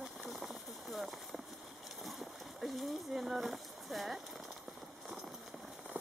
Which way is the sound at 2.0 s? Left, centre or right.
Centre.